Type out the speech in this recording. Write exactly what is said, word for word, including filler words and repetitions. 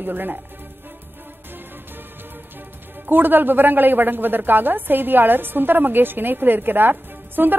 கூடுதல் விவரங்களை வழங்குவதற்காக செய்தியாளர் சுந்தர மகேஷ் இணைப்பில் இருக்கிறார். சுந்தர.